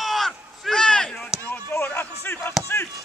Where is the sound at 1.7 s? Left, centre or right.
Left.